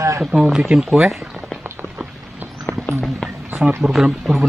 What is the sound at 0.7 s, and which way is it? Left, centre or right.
Speech, centre.